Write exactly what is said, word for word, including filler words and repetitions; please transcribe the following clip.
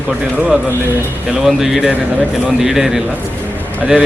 ಕೊಟ್ಟಿದ್ದರು. ಅದರಲ್ಲಿ ಕೆಲವೊಂದು ಈಡೇರಿದ್ದಾವೆ, ಕೆಲವೊಂದು ಈಡೇರಿಲ್ಲ. ಅದೇ.